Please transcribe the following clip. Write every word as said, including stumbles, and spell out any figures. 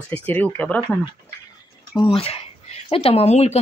Стерилки обратно. Вот. Это мамулька.